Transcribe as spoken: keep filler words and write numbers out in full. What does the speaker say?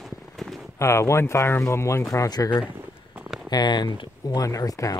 Uh, one Fire Emblem, one Chrono Trigger, and one Earthbound.